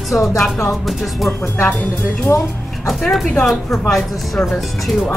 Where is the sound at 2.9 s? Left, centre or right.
Centre.